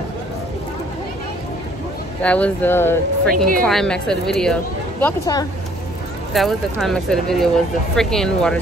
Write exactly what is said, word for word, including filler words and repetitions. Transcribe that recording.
That was the freaking climax of the video. Y'all can turn. That was the climax of the video, was the freaking water.